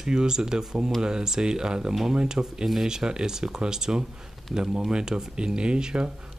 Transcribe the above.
To use the formula and say the moment of inertia is equals to the moment of inertia.